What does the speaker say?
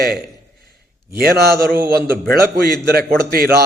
ಏನಾದರೂ ಒಂದು ಬೆಳಕು ಇದ್ದರೆ ಕೊಡ್ತೀರಾ?